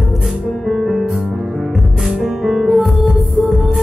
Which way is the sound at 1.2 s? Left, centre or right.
Right.